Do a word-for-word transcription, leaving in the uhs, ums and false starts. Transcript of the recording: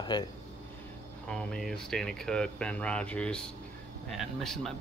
Hey, homies, Danny Cook, Ben Rogers, man, missing my